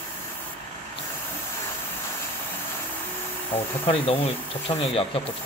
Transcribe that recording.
데칼이 너무 접착력이 약해갖고.